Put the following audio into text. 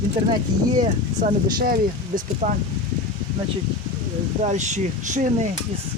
В інтернеті є, самі дешеві, без питань. Значить, далі шини із